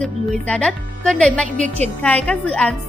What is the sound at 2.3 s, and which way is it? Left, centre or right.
Speech, centre.